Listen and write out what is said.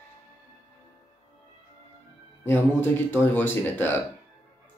Ja muutenkin toivoisin, että